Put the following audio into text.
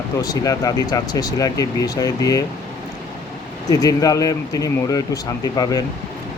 তো শিলার দাদি চাচ্ছে শিলাকে বিয়ে শাদী দিয়ে তাহলে তিনি মরেও একটু শান্তি পাবেন।